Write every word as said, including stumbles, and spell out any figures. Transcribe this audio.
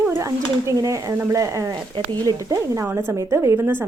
ഒരു അഞ്ച് മിനിറ്റ് ഇങ്ങനെ നമ്മൾ തീയിലിട്ടിട്ട് ഇങ്ങനെ ആവുന്ന സമയത്ത്, വേവുന്ന സമയത്ത്.